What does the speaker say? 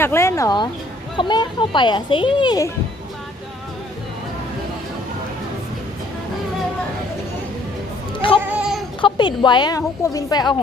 อยากเล่นเหรอเขาไม่ให้เข้าไปอ่ะสิ เขาปิดไว้อ่ะเขากลัวบินไปเอาของ